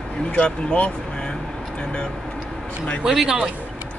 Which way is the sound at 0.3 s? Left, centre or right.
Left.